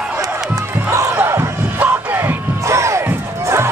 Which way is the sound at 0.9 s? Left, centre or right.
Right.